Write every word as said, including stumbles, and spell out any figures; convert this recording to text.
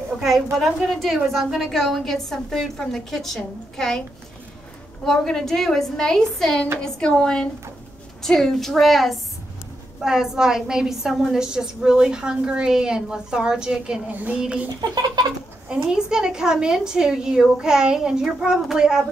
Okay, what I'm gonna do is I'm gonna go and get some food from the kitchen, okay? What we're gonna do is Mason is going to dress as like maybe someone that's just really hungry and lethargic and, and needy. And he's gonna come into you, okay? And you're probably up.